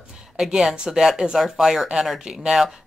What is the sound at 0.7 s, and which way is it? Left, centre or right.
Speech, centre.